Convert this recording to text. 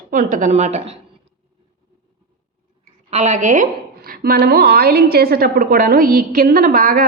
ఉంటుందన్నమాట. అలాగే మనము ఆయిలింగ్ చేసేటప్పుడు కూడాను ఈ కిందన బాగా